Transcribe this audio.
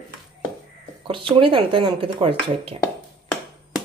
കുറച്ചുകൂടി തണുത്താൽ നമുക്കിത് കുഴച്ച് വയ്ക്കാം.